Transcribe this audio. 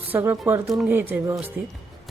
सगळं परतून घ्यायचं आहे व्यवस्थित.